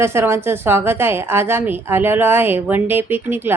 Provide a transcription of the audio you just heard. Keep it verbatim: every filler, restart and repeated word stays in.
सर्वांचं स्वागत आहे. आज आम्ही आलेलो आहे वन डे पिकनिकला.